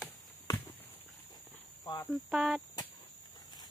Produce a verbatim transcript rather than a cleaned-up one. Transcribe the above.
Empat. Empat.